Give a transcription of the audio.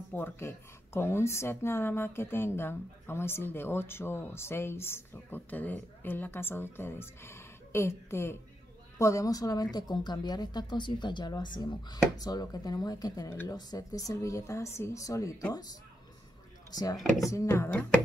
Porque con un set nada más que tengan, vamos a decir de 8 o 6, lo que ustedes en la casa de ustedes, podemos solamente con cambiar estas cositas ya lo hacemos. Solo lo que tenemos es que tener los sets de servilletas así, solitos, o sea, sin nada.